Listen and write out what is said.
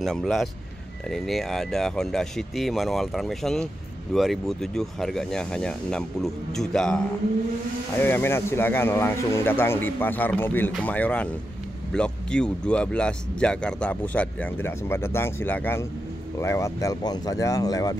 2016. Dan ini ada Honda City manual transmission 2007, harganya hanya 60 juta. Ayo yang minat silakan langsung datang di Pasar Mobil Kemayoran, Blok Q12 Jakarta Pusat. Yang tidak sempat datang silakan lewat telepon saja, lewat.